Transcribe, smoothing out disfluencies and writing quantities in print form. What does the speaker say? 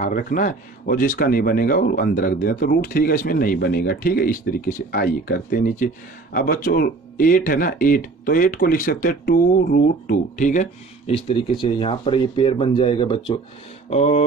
रखना है और जिसका नहीं बनेगा वो अंदर रख देना, तो √3 का इसमें नहीं बनेगा, ठीक है। इस तरीके से आइए करते हैं नीचे। अब बच्चों 8 है ना, 8, तो 8 को लिख सकते हैं 2 √2, ठीक है। इस तरीके से यहाँ पर ये पेयर बन जाएगा बच्चों। और।